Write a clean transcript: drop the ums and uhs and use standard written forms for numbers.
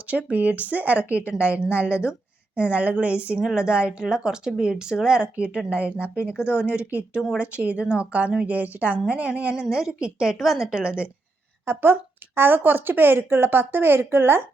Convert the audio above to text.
Beads ഇറക്കിയിട്ടുണ്ടായിരുന്നു. നല്ലതും നല്ല glazing ഉള്ളതായിട്ടുള്ള കുറച്ച് ബീഡ്സുകൾ ഇറക്കിയിട്ടുണ്ടായിരുന്നു. അപ്പോൾ എനിക്ക് തോന്നി ഒരു കിറ്റും കൂടെ ചെയ്ത് നോക്കാമെന്ന് വിചാരിച്ചിട്ട് അങ്ങനെയാണ് ഞാൻ ഇന്ന് ഒരു കിറ്റായിട്ട് വന്നിട്ടുള്ളത്. അപ്പം ആകെ കുറച്ച് പേർക്കുള്ള 10 പേർക്കുള്ള.